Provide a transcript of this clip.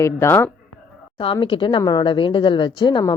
தான். சாமிக்கிட்ட நம்மளோட வேண்டுதல் வச்சு நம்ம.